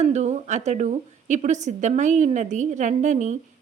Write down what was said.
అతడు ఇప్పుడు సిద్ధమై ఉన్నది, రండని.